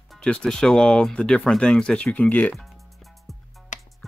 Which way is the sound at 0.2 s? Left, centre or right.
Centre.